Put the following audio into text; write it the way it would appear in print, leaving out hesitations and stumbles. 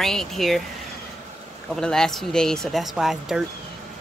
Rained here over the last few days, so that's why it's dirt.